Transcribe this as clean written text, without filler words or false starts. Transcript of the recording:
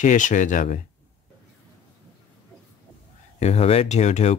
শেষ হয়ে যাবে। এভাবে ঢেউ ঢেউ।